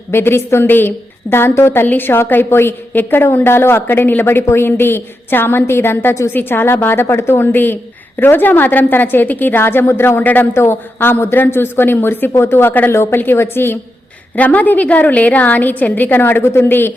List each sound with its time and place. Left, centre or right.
0.1 s a woman's voice: left
10.5 s a woman's voice: left
14.3 s a woman's voice: left
16.4 s a woman's voice: left